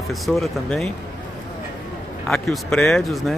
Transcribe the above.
Professora também. Aqui os prédios, né?